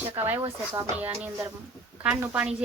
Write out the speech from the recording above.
શેકાવા આવ્યો છે, તો આપણે આની અંદર ખાંડનું પાણી જે